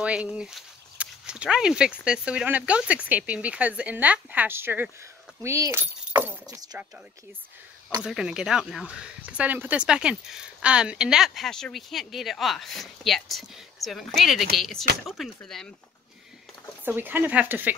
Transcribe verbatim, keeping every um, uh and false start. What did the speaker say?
Going to try and fix this so we don't have goats escaping, because in that pasture we, oh, I just dropped all the keys. Oh, they're gonna get out now because I didn't put this back in. Um, in that pasture, we can't gate it off yet because we haven't created a gate. It's just open for them. So we kind of have to fix